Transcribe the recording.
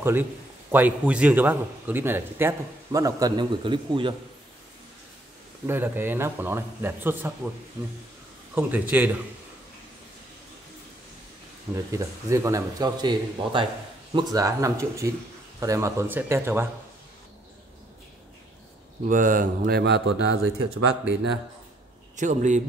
Clip quay khui riêng cho bác rồi, clip này là chỉ test thôi, bác nào cần em gửi clip khui cho. Đây là cái nắp của nó này, đẹp xuất sắc luôn, không thể chê được. Không thể chê được. Riêng con này mà cho chê bó tay. Mức giá 5,9 triệu. Sau đây mà Tuấn sẽ test cho bác. Vâng, hôm nay mà Tuấn đã giới thiệu cho bác đến chiếc âm ly.